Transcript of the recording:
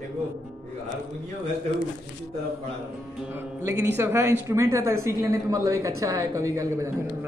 एगो हारमोनियम है तो किसी तरह पड़ा रहा। लेकिन ये सब है इंस्ट्रूमेंट है तो सीख लेने पे मतलब एक अच्छा है कभी काल के बजाने का।